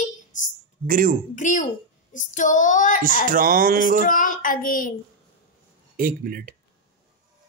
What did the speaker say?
Grew. Grew strong. Strong again. एक minute.